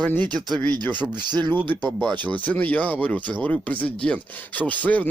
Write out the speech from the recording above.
Розпространіть це відео, щоб всі люди побачили. Це не я говорю, це говорив президент, що все.